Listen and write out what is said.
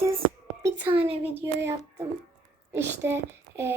Bir tane video yaptım. İşte.